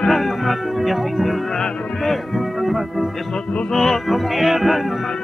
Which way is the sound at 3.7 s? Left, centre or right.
Centre.